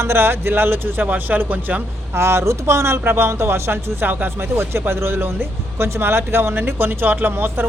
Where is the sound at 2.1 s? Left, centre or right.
Right.